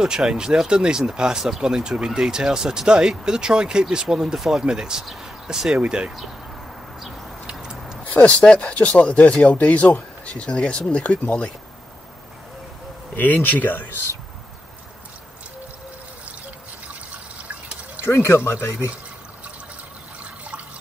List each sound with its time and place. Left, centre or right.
0.0 s speech: centre
7.4 s tick-tock: centre
8.0 s speech: left
13.1 s speech: left
17.4 s drip: right
18.0 s speech: left